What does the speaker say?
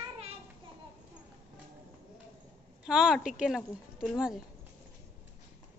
ହଁ, ଟିକେ ନାକୁ ତୁଲମା ଯେ।